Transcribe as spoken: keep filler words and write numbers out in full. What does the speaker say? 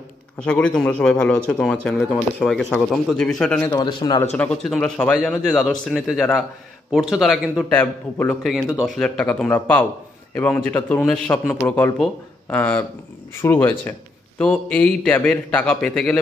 আশা করি তোমরা সবাই ভালো আছো। তোমার চ্যানেলে তোমাদের সবাইকে স্বাগতম। তো যে বিষয়টা নিয়ে তোমাদের সামনে আলোচনা করছি, তোমরা সবাই জানো যে দ্বাদশ শ্রেণীতে যারা পড়ছো তারা কিন্তু ট্যাব উপলক্ষে কিন্তু দশ হাজার টাকা তোমরা পাও এবং যেটা তরুণের স্বপ্ন প্রকল্প শুরু হয়েছে। তো এই ট্যাবের টাকা পেতে গেলে।